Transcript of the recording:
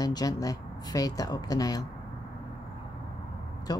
Then gently fade that up the nail. Don't